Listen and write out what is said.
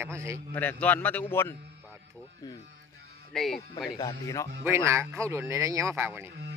มาสิ ปลาแดกตอนมาแต่อุบล ปาดโธ่ ได้ บรรยากาศดีเนาะ บ่เห็นหน้าเฮาโดนได้หยังมาฝากวันนี้